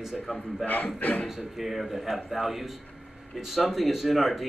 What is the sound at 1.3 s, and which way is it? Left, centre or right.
A man's voice, centre.